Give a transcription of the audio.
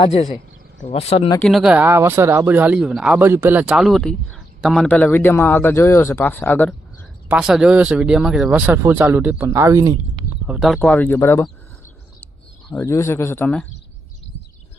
આજે છે તો વરસાદ નક્કી ન કરે. આ વરસાદ આ બાજુ હાલી ગયો ને આ બાજુ પહેલાં ચાલુ હતી. તમને પહેલાં વિડીયોમાં આગળ જોયો હશે, પાછા આગળ પાછા જોયો હશે વિડીયોમાં કે વરસાદ ફૂલ ચાલુ હતી, પણ આવી નહીં. હવે તડકો આવી ગયો, બરાબર. હવે જોઈ શકો છો તમે.